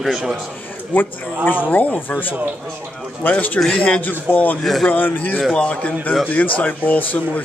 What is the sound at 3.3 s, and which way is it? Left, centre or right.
Speech, left.